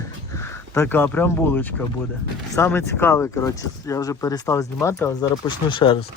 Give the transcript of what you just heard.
Така прям булочка буде. Саме цікаве, коротше, я вже перестав знімати, але зараз почну ще раз.